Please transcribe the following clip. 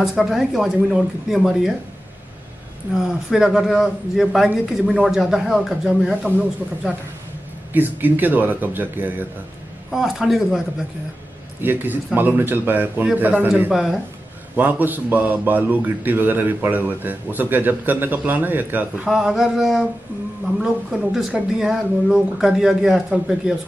जांच कर रहे हैं कि वहाँ ज़मीन और कितनी हमारी है। फिर अगर ये पाएंगे कि ज़मीन और ज़्यादा है और कब्जा में है तो हम लोग उसको कब्जा हटाएं। किन के द्वारा कब्जा किया गया था? स्थानीय के द्वारा कब्जा किया गया। ये किसी मालूम नहीं चल पाया कौन थे? ये पता नहीं चल पाया है। वहाँ कुछ बालू गिट्टी वगैरह भी पड़े हुए थे, वो सब क्या जब्त करने का प्लान है या क्या कुछ? हाँ, अगर हम लोग नोटिस कर दिए हैं, लोगों को कह दिया गया है स्थल पे कि।